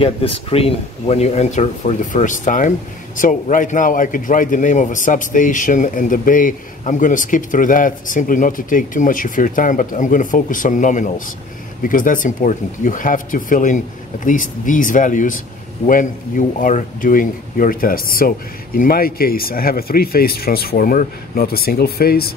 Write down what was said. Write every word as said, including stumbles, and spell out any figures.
Get this screen when you enter for the first time. So right now I could write the name of a substation and the bay. I'm gonna skip through that simply not to take too much of your time, but I'm gonna focus on nominals because that's important. You have to fill in at least these values when you are doing your test. So in my case, I have a three-phase transformer, not a single phase.